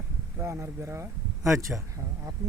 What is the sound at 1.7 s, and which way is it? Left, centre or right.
Speech, centre.